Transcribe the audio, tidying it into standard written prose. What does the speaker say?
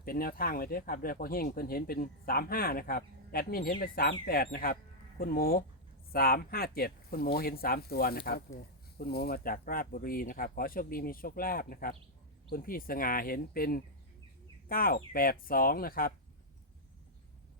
เป็นแนวทางไว้ด้วยครับด้วยพอเฮงเพิ่นเห็นเป็น 35 นะครับแอดมินเห็นเป็น 38 นะครับ คุณหมู 357 คุณหมูเห็น 3 ตัวนะครับ คุณหมูมาจากราชบุรีนะครับ ขอโชคดีมีโชคลาภนะครับ คุณพี่สง่าเห็นเป็น 982 นะครับ